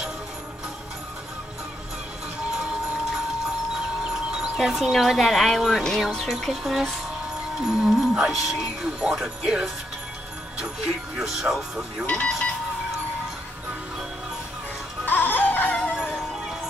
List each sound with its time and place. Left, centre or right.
2.5 s music: centre
4.1 s a sound: centre
4.6 s speech: centre
15.0 s music: left
15.9 s music: centre